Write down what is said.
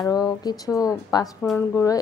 আরও কিছু পাঁচফোড়ন গুঁড়ো।